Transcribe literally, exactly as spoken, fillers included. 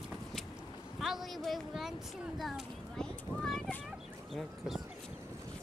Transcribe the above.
Probably we went in the right water. Yeah, 'cause.